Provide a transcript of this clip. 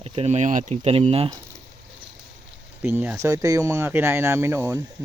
Ito naman yung ating tanim na pinya. So ito yung mga kinain namin noon.